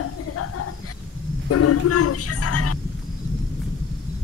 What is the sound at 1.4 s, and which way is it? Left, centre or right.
Speech, left.